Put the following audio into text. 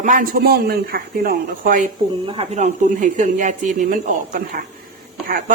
ประมาณชั่วโมงหนึ่งค่ะ พี่น้องแล้วค่อยปรุงนะคะ พี่น้องตุนให้เครื่องยาจีนนี่มันออกกันค่ะ ค่ะ